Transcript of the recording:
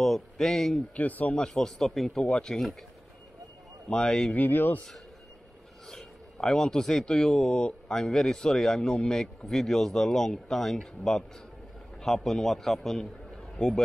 Thank you so much for stopping to watching my videos. I want to say to you, I'm very sorry I'm not make videos the long time, but happen what happened. Uber.